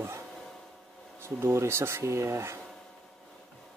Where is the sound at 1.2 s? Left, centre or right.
Right.